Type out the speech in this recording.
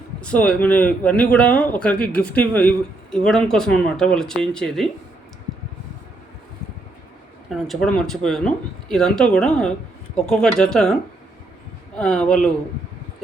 So మన ఇవన్నీ కూడా ఒకరికి గిఫ్ట్ ఇవ్వడం కోసం అన్నమాట వాళ్ళు చేయించేది. నేను చెప్పడం మర్చిపోయాను. ఇదంతా కూడా ఒక్కొక్క జత వాళ్ళు.